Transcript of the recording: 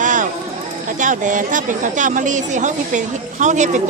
ข้าวเจ้าแดง ถ้าเป็นข้าวเจ้ามะลิสิ เฮาเฮ็ดเป็น